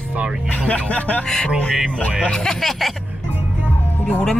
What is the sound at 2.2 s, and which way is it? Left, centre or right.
Speech, centre.